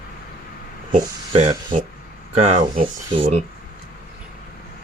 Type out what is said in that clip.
68 69 60